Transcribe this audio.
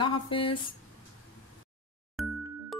حافظ.